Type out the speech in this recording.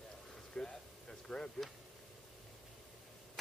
That's good. That's grabbed, yeah.